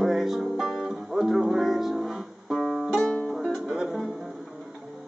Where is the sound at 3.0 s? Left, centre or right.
Centre.